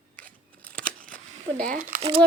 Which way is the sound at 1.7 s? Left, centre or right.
Right.